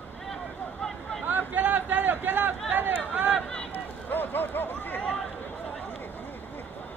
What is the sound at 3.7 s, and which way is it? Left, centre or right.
Run, left.